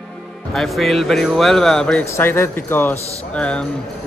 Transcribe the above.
I feel very well, very excited because